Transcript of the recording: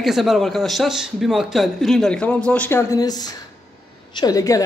Herkese merhaba arkadaşlar. BİM Aktüel Ürünleri kanalımıza hoş geldiniz. Şöyle gelen